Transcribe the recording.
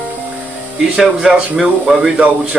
ისევ გზას მიუყვები და უცებ.